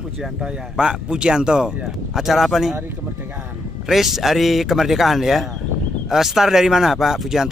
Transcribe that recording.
Pujianto ya. Pak Pujianto. Ya. Acara apa nih? Hari Kemerdekaan. Race Hari Kemerdekaan ya. Start dari mana Pak Pujianto?